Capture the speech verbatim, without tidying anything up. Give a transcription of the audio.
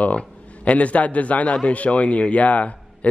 And it's that design I've been showing you, yeah.